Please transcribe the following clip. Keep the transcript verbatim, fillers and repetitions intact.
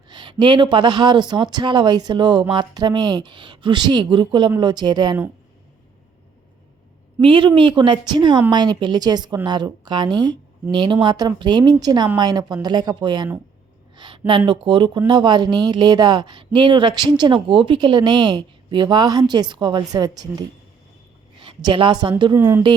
నేను పదహారు సంవత్సరాల వయసులో మాత్రమే ఋషి గురుకులంలో చేరాను. మీరు మీకు నచ్చిన అమ్మాయిని పెళ్లి చేసుకున్నారు. కానీ నేను మాత్రం ప్రేమించిన అమ్మాయిని పొందలేకపోయాను. నన్ను కోరుకున్న వారిని లేదా నేను రక్షించిన గోపికలనే వివాహం చేసుకోవాల్సి వచ్చింది. జరాసంధుడి నుండి.